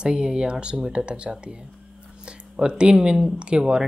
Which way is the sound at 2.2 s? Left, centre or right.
Right.